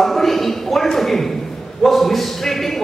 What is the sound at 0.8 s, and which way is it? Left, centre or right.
A man's voice, centre.